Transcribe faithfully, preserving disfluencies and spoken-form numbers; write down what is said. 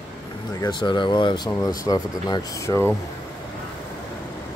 Like I said, I will have some of this stuff at the next show.